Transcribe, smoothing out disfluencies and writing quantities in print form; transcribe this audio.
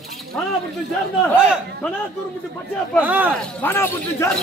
மனாபுரத்தை சேர்ந்த மனாத்தூர் முட்டு பச்சையப்பன், மனாபுரத்தை சேர்ந்த.